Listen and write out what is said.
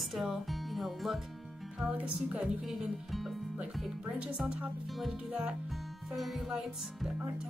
Still, you know, look kind of like a Sukkah, and you can even put like fake branches on top if you want to do that, fairy lights that aren't